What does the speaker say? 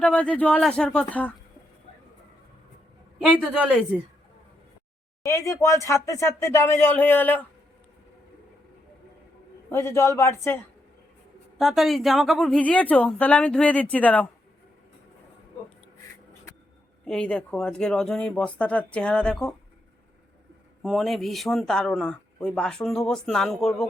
বাজে জল আসার কথা, এই তো জল এসেছে। এই যে কল ছাড়তে ছাড়তে ডামে জল হয়ে গেল, ওই যে জল বাড়ছে। তাড়াতাড়ি জামা কাপড় ভিজিয়েছো? তাহলে আমি ধুয়ে দিচ্ছি, দাঁড়াও। এই দেখো আজকে রজনীর বস্তাটার চেহারা দেখো, মনে ভীষণ তাড়না। ওই বাসন ধোবো, স্নান করবো।